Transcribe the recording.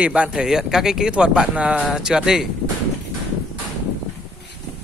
Bạn thể hiện các cái kỹ thuật bạn trượt đi.